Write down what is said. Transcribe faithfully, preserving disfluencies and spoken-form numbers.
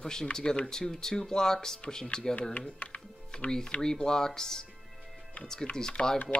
Pushing together two two blocks, pushing together three three blocks. Let's get these five blocks.